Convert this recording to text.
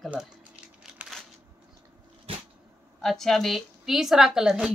Colour. अच्छा बे, तीसरा colour है।